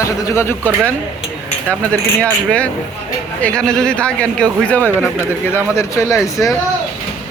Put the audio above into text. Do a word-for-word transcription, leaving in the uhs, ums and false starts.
সাথে যোগাযোগ করবেন, আপনাদেরকে নিয়ে আসবে। এখানে যদি থাকেন কেউ খুঁজে পাবেন আপনাদেরকে যে আমাদের চলে আসছে।